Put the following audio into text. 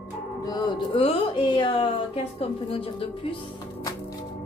De eux. Et qu'est-ce qu'on peut nous dire de plus?